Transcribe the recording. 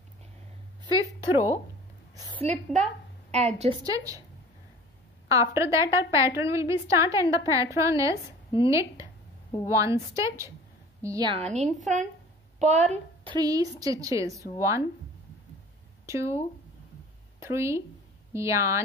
Fifth row, slip the edge stitch. After that our pattern will be start, and the pattern is knit 1 stitch, yarn in front, purl 3 stitches, 1 2 3, yarn.